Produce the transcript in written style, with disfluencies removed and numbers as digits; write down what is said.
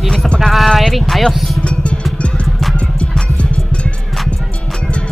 Linis sa pagkaka-wiring, ayos.